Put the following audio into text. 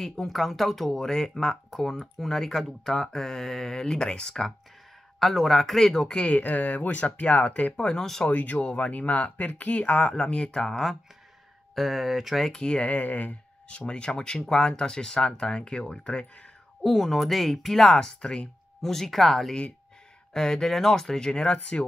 Un cantautore, ma con una ricaduta libresca. Allora, credo che voi sappiate, poi non so i giovani, ma per chi ha la mia età, cioè chi è, insomma, diciamo 50, 60 e anche oltre, uno dei pilastri musicali delle nostre generazioni.